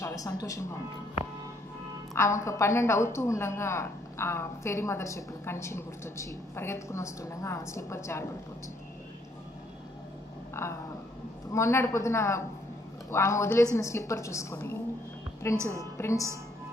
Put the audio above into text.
చాలా సంతోషంగా ఉంటుంది. ఆమెకు 12 అవుతూ ఉండగా ఆ ఫేరీ మదర్ చెప్పిన కండిషన్ గుర్తొచ్చి పరిగెత్తుకుని వస్తుండగా ఆమె స్లిప్పర్ జారిపడిపోతుంది. మొన్నటి పొద్దున ఆమె వదిలేసిన స్లిప్పర్ చూసుకొని ప్రిన్స్.